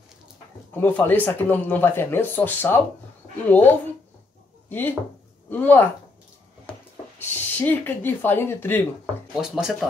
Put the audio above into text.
Como eu falei, isso aqui não vai fermento, só sal, um ovo e uma xícara de farinha de trigo. Posso macetar.